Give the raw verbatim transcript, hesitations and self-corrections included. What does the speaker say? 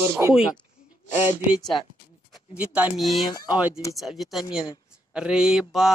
Хуй. Е, дивіться, вітамін. Ой, дивіться, вітаміни. Риба.